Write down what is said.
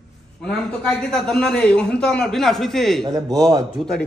মানে আমি তো কাজ দিতাম না রে, ওখান তো আমার বিনাশ হইছে। তাহলে বল জুতাটি।